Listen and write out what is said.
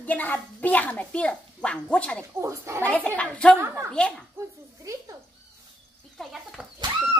Llena esa vieja metida, guangucha de... Parece calzón esa vieja. Con sus gritos. Y cállate, porque tu